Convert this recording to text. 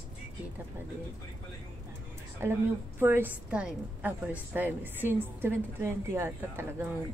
Kita pa din. Alam niyo, first time, since 2020 yata talagang.